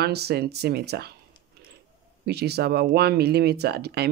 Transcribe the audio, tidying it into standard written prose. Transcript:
1 centimeter, which is about 1 millimeter.